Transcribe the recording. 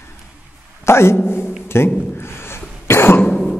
Tá aí, ok?